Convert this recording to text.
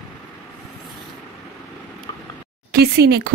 किसी ने।